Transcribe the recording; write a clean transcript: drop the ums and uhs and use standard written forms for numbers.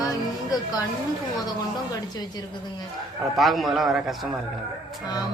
இங்க கண்ணுக்கு முத கொண்டும் கடிச்சு வச்சிருக்குதுங்க. அதை பார்க்கும்போதெல்லாம் வேற கஷ்டமாக இருக்கு எனக்கு.